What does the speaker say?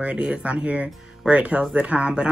Where it is on here, where it tells the time, but